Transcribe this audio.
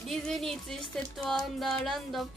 ディズニーツイステッドワンダーランド。